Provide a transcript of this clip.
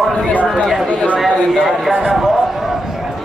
Cannavò.